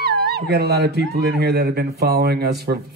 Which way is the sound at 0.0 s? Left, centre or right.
Right.